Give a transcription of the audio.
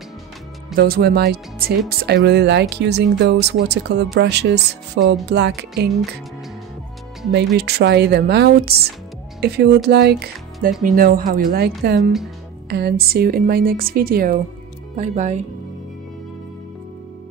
Those were my tips. I really like using those watercolor brushes for black ink. Maybe try them out if you would like. Let me know how you like them and see you in my next video. Bye bye.